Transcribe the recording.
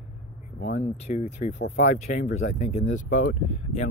1, 2, 3, 4, 5 chambers, I think, in this boat.